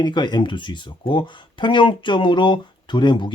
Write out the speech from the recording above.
M 둘 수 있었고, 평형점으로 둘의 무게.